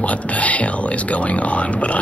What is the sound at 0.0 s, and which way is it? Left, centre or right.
A man's voice, left.